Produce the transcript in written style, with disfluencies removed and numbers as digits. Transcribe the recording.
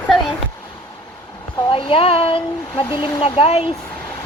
So, ayan. Madilim na, guys.